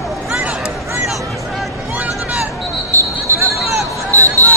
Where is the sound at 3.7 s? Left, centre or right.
Right.